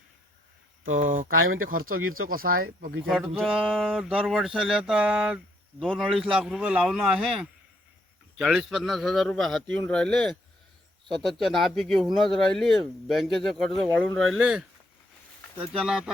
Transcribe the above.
तर काय म्हणते, खर्च गिर्च कसा आहे बगीचा? खर्च दरवर्षाला आता 2-2.5 लाख रुपये लावणं आहे. 40-50 हजार रुपये हाती येऊन राहिले. सततच्या नापिकी होऊनच राहिली, बँकेचे कर्ज वाढून राहिले. त्याच्यानं आता.